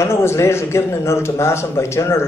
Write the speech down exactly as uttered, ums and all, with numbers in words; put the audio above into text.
Was later given an ultimatum by General.